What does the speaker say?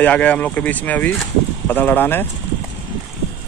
आ गए हम लोग के बीच में अभी पतंग लड़ाने।